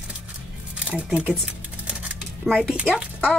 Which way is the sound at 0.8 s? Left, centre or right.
Right.